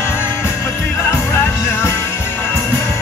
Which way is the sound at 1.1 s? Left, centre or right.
Left.